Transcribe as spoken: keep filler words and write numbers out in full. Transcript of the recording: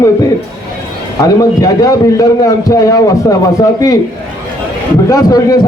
मिळते. आणि मग ज्या ज्या बिल्डरने आमच्या या वसा वसाहती विकास योजनेसाठी.